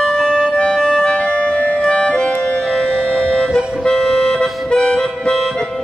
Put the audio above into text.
(no speech)